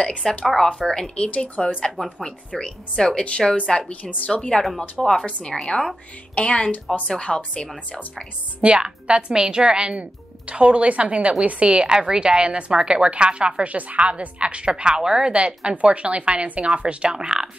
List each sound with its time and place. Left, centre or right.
0.0 s speech: left
0.8 s speech: centre
1.1 s speech: left
2.5 s speech: centre
3.6 s speech: centre
5.0 s speech: centre
5.5 s speech: centre
6.3 s speech: left
8.5 s a woman's voice: right